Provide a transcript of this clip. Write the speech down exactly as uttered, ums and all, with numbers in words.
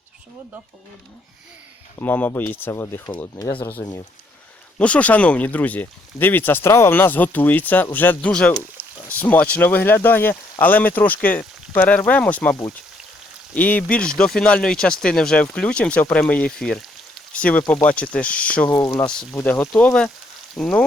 Що вода холодна. Мама боїться води холодної, я зрозумів. Ну що, шановні друзі, дивіться, страва в нас готується, вже дуже смачно виглядає, але ми трошки перервемось, мабуть. І більш до фінальної частини вже включимося в прямий ефір. Всі ви побачите, що у нас буде готове. Ну,